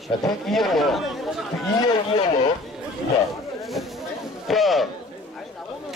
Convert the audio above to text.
자, 2열로. 2열, 2열로. 자.